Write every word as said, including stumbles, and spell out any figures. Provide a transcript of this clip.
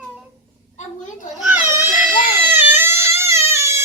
বুড়ি তোদের।